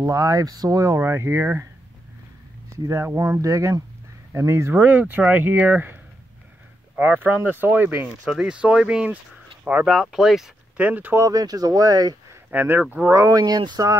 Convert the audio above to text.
Live soil right here. See that worm digging? And these roots right here are from the soybeans. So these soybeans are about placed 10 to 12 inches away, and they're growing inside.